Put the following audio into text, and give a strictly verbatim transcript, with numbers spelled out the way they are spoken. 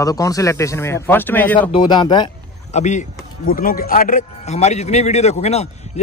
तो कौन से लैक्टेशन में है? फर्स्ट में सर, दो दांत है अभी घुटनों के। आर्डर हमारी जितनी वीडियो देखोगे ना।